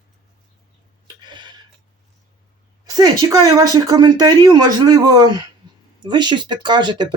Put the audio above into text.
Все, чекаю ваших коментарів, можливо, ви щось підкажете.